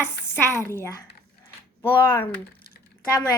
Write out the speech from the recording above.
Серія. Бо це моя.